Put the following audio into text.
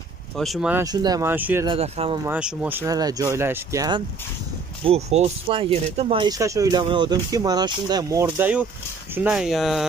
Shu mana shunday, mana shu yerlarda hamma mana shu mashinalar joylashgan. Bu Volkswagen edi. Men hech qachon o'ylamayotgandimki, mana shunday mordayu shunday.